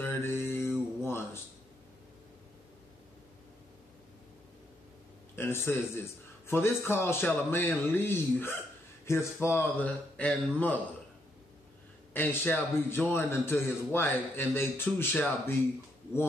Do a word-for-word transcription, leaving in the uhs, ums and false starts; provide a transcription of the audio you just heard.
thirty-one. And it says this: For this cause shall a man leave his father and mother, and shall be joined unto his wife, and they two shall be one.